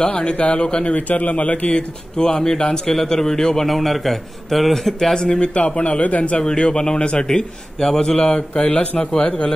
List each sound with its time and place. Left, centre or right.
0.0 s a man's voice: left
0.9 s a man's voice: left; by 3.6 s centre
3.6 s a man's voice: centre
5.2 s a man's voice: left
6.4 s a man's voice: centre
8.4 s a man's voice: left